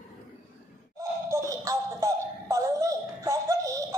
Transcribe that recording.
Let's study alphabet. Follow me. Press the key.